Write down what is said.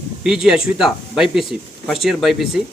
PG Ashwitha BiPC, first year BiPC.